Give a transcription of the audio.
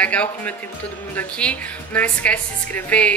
Legal como eu tenho todo mundo aqui. Não esquece de se inscrever,